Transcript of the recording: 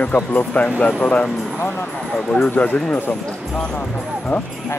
A couple of times I thought I'm. No. Were you judging me or something? No. Huh?